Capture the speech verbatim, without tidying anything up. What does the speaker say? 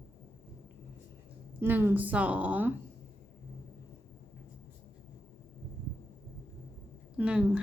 หนึ่งสอง หนึ่ง